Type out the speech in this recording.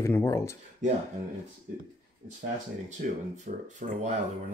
World. Yeah, and it's fascinating too. And for a while there were